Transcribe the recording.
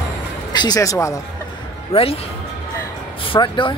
She said swallow. Ready? Front door.